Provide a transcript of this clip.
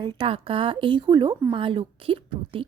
টাকা এইগুলো মা লক্ষ্মীর প্রতীক।